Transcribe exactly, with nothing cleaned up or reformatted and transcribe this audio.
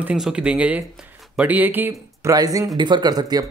Think so कि देंगे ये, बट ये कि प्राइसिंग डिफर कर सकती है।